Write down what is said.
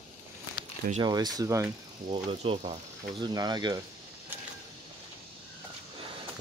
等一下我会示范我的做法，我是拿那个。